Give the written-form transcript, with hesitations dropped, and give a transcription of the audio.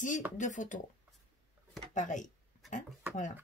Ici, deux photos. Pareil. Hein, voilà.